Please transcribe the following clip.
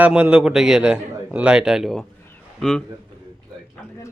म्हणलं कुठं गेलं, लाईट आली हो. हम्म.